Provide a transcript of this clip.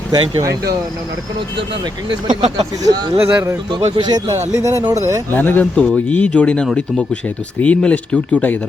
Thank you. And ನಾವು ನಡ್ಕೊಂಡು ಹೋಗ್ತಿದ್ದವ್ರನ್ನ recognise ಮಾಡಿ ಮಾತಾಡ್ಸಿದ್ರ. ಇಲ್ಲ ಸರ್, ತುಂಬಾ ಖುಷಿ ಆಯ್ತು. ನಾನು ಅಲ್ಲಿಂದಾನೇ ನೋಡಿದೆ. ನನಗಂತೂ ಈ ಜೋಡಿನ ನೋಡಿ ತುಂಬಾ ಖುಷಿ ಆಯ್ತು. ಸ್ಕ್ರೀನ್ ಮೇಲೆ ಎಷ್ಟು ಕ್ಯೂಟ್ ಕ್ಯೂಟ್ ಆಗಿದ್ದಾರೆ.